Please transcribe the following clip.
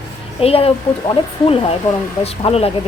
এই গাছে অনেক ফুল হয়, বরং বেশ ভালো লাগে।